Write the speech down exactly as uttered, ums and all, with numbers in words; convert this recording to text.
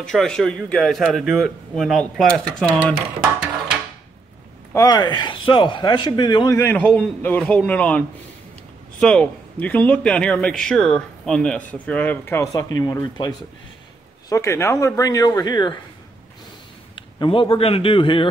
I'll try to show you guys how to do it when all the plastic's on. All right, so that should be the only thing holding, that would holding it on. So you can look down here and make sure on this if you have a Kawasaki and you want to replace it. So okay, now I'm gonna bring you over here, and what we're gonna do here.